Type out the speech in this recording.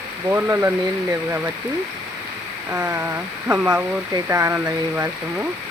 బోర్లలో నీళ్ళు లేవు కాబట్టి మా ఊరికైతే ఆనందం ఈ వర్షము.